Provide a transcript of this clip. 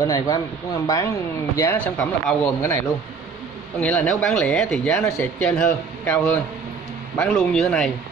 Bên này của em bán giá sản phẩm là bao gồm cái này luôn. Có nghĩa là nếu bán lẻ thì giá nó sẽ trên hơn, cao hơn. Bán luôn như thế này.